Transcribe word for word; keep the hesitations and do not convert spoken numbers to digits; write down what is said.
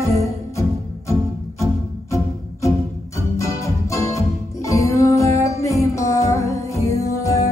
That you love me more, you love.